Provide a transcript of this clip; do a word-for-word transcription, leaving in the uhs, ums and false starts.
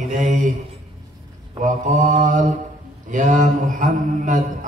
إليه وقال: يا محمد.